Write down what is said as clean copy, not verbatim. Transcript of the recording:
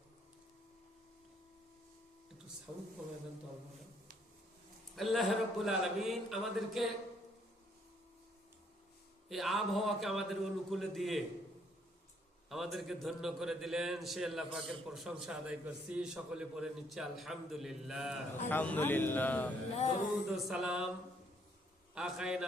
একটু সাউন্ড কমায় দেন তো। আল্লাহ রাব্বুল আলামিন আমাদেরকে এই আবহাওয়াকে আমাদের অনুকূলে দিয়ে আমাদেরকে ধন্য করে দিলেন। সে আল্লাহ পাকের প্রশংসা আদায় করছি। সকলে পড়ে নিচ্ছে আলহামদুলিল্লাহ। আলহামদুলিল্লাহ। দরুদ ও সালাম আকাইনা।